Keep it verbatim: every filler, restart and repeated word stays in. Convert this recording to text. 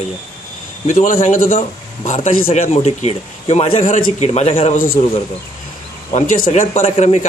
मी तुम्हाला सांगत होतो भारताची सगळ्यात मोठी कीड किंवा माझ्या घराची कीड, माझ्या घरापासून सुरू करतो. आमचे सगळ्यात पराक्रमी.